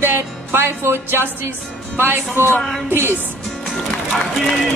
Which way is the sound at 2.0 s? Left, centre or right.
Right.